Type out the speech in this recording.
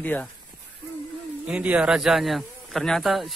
Dia. Ini dia rajanya. Ternyata.